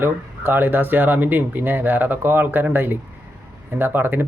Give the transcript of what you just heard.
കാളിദാസ് ജയറാമിന്റെയും പിന്നെ വേറെ ഏതൊക്കെ ആൾക്കാരുണ്ടായില്ലേ. എന്താ പടത്തിന്?